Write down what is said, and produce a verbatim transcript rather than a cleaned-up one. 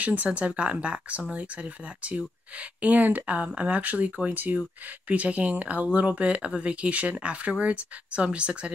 Since I've gotten back, so I'm really excited for that too. And um, I'm actually going to be taking a little bit of a vacation afterwards, so I'm just excited.